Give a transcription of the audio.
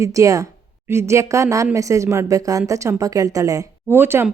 ವಿದ್ಯಕ್ಕ ನಾನು ಮೆಸೇಜ್ ಮಾಡಬೇಕಾ ಅಂತ ಚಂಪಾ ಕೇಳ್ತಾಳೆ. ಹ್ಞೂ ಚಂಪಾ.